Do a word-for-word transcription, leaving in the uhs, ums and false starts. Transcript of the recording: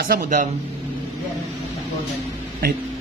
Asa mo, dam? Ay.